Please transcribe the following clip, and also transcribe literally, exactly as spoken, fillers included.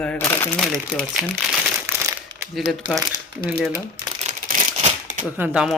গাড়ি কাটার জন্য দেখতে পাচ্ছেন জিলেট কাঠ কিনে নিয়ে এলাম। তো এখানে দাম।